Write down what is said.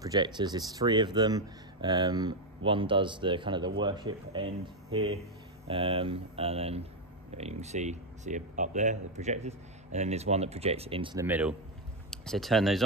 Projectors, there's three of them. One does the kind of the worship end here, and then you can see up there the projectors, and then there's one that projects into the middle. So turn those